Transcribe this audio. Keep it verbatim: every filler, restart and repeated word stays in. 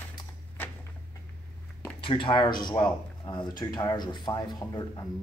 Two tires as well. Uh, the two tires were five hundred and